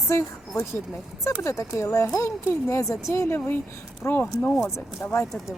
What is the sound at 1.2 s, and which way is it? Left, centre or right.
Speech, left.